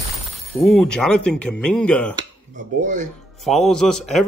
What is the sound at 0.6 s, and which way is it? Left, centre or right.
A man's voice, centre.